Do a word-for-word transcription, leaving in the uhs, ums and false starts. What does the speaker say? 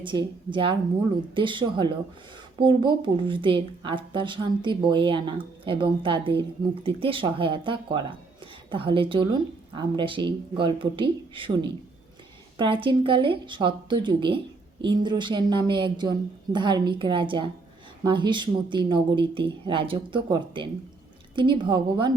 যার মূল উদ্দেশ্য হল পূর্বপুরুষদের আত্মার শান্তি বয়ে আনা এবং তাদের মুক্তিতে সহায়তা করা। তাহলে চলুন আমরা সেই গল্পটি শুনি। প্রাচীনকালে সত্যযুগে ইন্দ্রসেন নামে একজন ধার্মিক রাজা মাহিষ্মতী নগরীতে রাজত্ব করতেন। তিনি ভগবান।